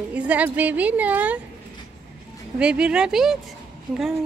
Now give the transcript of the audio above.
Is that a baby na? Baby rabbit?